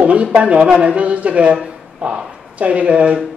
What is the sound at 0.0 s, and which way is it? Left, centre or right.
A man's voice, right.